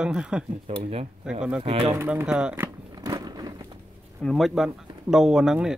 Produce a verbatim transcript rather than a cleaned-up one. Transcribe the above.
ចូលអញ្ចឹង តែគាត់គេចង់ដឹងថាមិនបានដូរអាហ្នឹងនេះ។